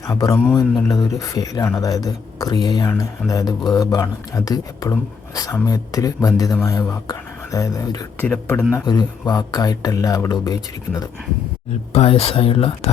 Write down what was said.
അബ്രമു എന്നുള്ളതൊരു ഫേലാണ്, അതായത് ക്രിയയാണ്, അതായത് വേർബാണ്. അത് എപ്പോഴും സമയത്തിൽ ബന്ധിതമായ വാക്കാണ്. അതായത് ഒരു സ്ഥിരപ്പെടുന്ന ഒരു വാക്കായിട്ടല്ല അവിടെ ഉപയോഗിച്ചിരിക്കുന്നത്. അല്പായസായുള്ള.